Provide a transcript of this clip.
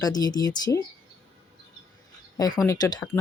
দিয়ে দিয়েছি। এখন একটা ঢাকনা।